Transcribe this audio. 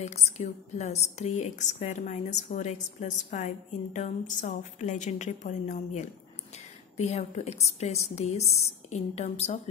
X cube plus 3x square minus 4x plus 5 in terms of Legendre polynomial. We have to express this in terms of